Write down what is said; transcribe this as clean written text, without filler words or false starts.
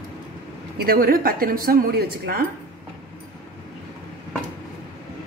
இதை ஒரு 10 நிமிஷம் மூடி வச்சுக்கலாம்.